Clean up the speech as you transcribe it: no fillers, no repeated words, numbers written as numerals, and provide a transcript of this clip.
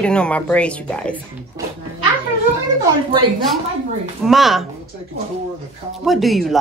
You know my braids, you guys. I can't do anybody braids. I don't like braids. Ma, what do you like?